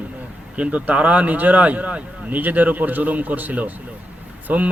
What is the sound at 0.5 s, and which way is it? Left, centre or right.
A man's voice, right.